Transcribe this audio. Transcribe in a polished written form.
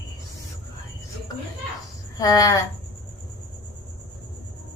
হ্যাঁ।